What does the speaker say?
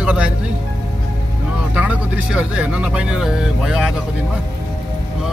गर्दाखेरि चाहिँ टाढाको दृश्यहरू चाहिँ हेर्न नपाइने भयो आजको दिनमा।